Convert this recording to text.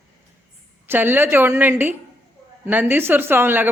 చల్లో చూడండి, నందీశ్వర స్వామి లాగా.